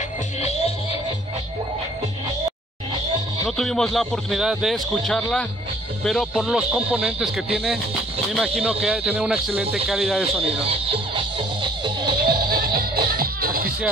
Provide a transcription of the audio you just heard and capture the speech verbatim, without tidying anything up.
No tuvimos la oportunidad de escucharla, pero por los componentes que tiene, me imagino que ha de tener una excelente calidad de sonido. Aquí se